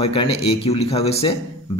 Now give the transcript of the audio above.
কাৰণে AQ লিখা গৈছে।